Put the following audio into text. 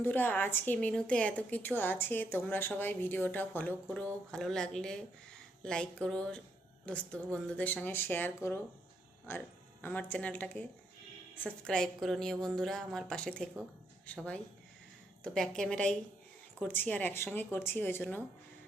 বন্ধুরা, আজকে মেনুতে এত কিছু আছে, তোমরা সবাই ভিডিওটা ফলো করো, ভালো লাগলে লাইক করো, দোস্ত বন্ধুদের সঙ্গে শেয়ার করো, আর আমার চ্যানেলটাকে সাবস্ক্রাইব করে নিও বন্ধুরা, আমার পাশে থেকো সবাই। তো ব্যাক ক্যামেরাই করছি আর একসঙ্গে করছি, ওই জন্য।